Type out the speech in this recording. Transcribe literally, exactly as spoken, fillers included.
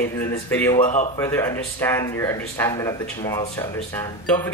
You in this video will help further understand your understanding of the Chamorros to understand. Don't forget.